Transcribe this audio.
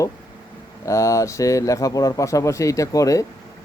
সে লেখাপড়ার পাশাপাশি এইটা করে।